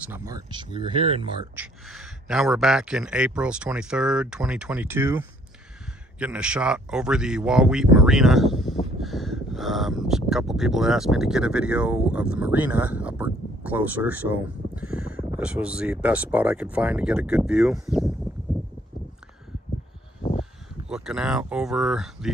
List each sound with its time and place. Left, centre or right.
0.0 s speech: centre
1.5 s a man's voice: centre
20.2 s a sound: left
20.9 s a man's voice: centre